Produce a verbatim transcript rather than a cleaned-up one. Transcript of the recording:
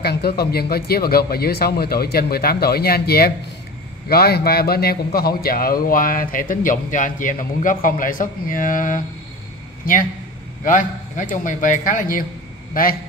Căn cước công dân có chip và gượt và dưới sáu mươi tuổi, trên mười tám tuổi nha anh chị em. Rồi và bên em cũng có hỗ trợ qua thẻ tín dụng cho anh chị em nào muốn góp không lãi suất nha. Rồi nói chung mình về khá là nhiều đây.